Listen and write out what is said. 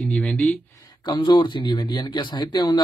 ٿيندي ويندي، ڪمزور ٿيندي ويندي. يعني ڪي اسان هتي هوندا.